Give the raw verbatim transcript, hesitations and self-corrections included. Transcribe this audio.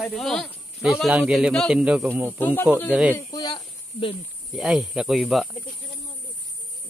Please lang dili mo tindog o mo pungko dire. Kuya Ben. Ay, kakuyba.